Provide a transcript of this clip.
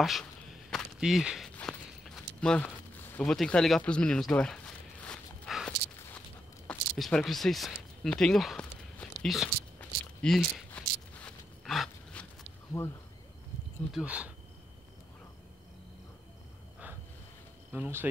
Baixo. E, mano, eu vou tentar ligar pros meninos, galera. Eu espero que vocês entendam isso. E, mano, meu Deus. Eu não sei.